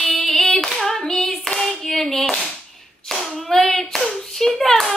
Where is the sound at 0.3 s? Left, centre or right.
Centre.